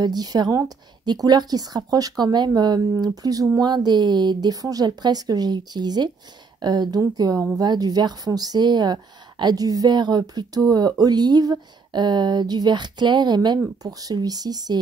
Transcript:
Différentes, des couleurs qui se rapprochent quand même plus ou moins des fonds gel presse que j'ai utilisés. Donc on va du vert foncé à du vert plutôt olive, du vert clair, et même pour celui-ci.